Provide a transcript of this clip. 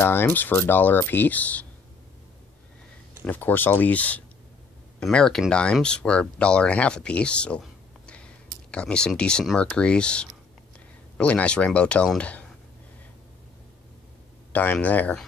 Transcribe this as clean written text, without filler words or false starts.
Dimes for $1 a piece. And of course, all these American dimes were $1.50 a piece, so got me some decent Mercuries. Really nice rainbow toned dime there.